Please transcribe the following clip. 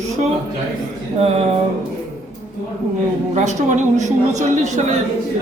রাষ্ট্রবাণী 1939 সালে।